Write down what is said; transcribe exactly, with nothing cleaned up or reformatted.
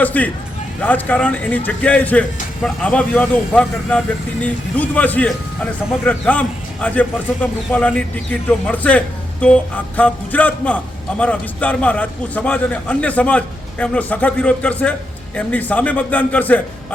દિવસથી રાજકારણ એની જગ્યાએ છે, પણ આવા વિવાદો ઊભા કરનાર વ્યક્તિની વિરુદ્ધમાં છીએ અને સમગ્ર ગામ આજે પરસોત્તમ રૂપાલાની ટિકિટ જો મળશે તો આખા ગુજરાતમાં, અમારા વિસ્તારમાં રાજપૂત સમાજ અને અન્ય સમાજ એમનો સખત વિરોધ કરશે, એમની સામે મતદાન કરશે.